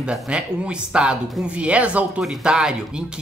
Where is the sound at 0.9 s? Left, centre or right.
Centre.